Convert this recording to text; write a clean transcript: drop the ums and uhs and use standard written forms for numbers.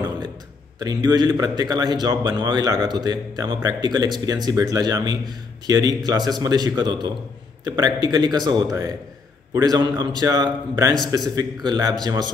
बनवलेत. तर इंडिव्हिज्युअली प्रत्येकाला हे जॉब बनवावे लागत होते, त्यामुळे प्रॅक्टिकल एक्सपिरियन्सही भेटला. जे आम्ही थिअरी क्लासेसमध्ये शिकत होतो ते प्रॅक्टिकली कसं होत आहे. पुढे जाऊन आमच्या branch specific lab जेव्हा.